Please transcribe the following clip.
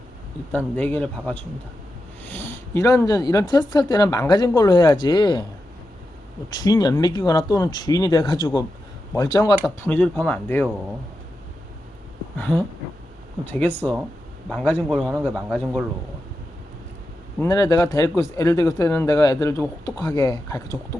일단 4개를 박아줍니다. 이런 테스트 할 때는 망가진 걸로 해야지. 뭐 주인 연맥이거나 또는 주인이 돼가지고 멀쩡한 거 갖다 분해 조립하면 안 돼요. 그럼 되겠어? 망가진 걸로 하는 거야, 망가진 걸로. 옛날에 내가 애를 데리고 때는 내가 애들을 좀 혹독하게 가르쳐줘.